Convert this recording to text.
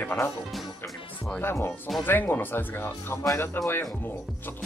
ればなと思っております。はい。ただもうその前後のサイズが完売だった場合はもうちょっと。